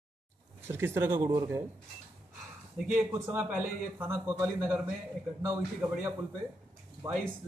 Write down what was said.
Sir, किस तरह का गुड वर्क है? देखिए, कुछ समय पहले ये थाना कोतवाली नगर में एक घटना हुई थी गबड़िया पुल पे। 22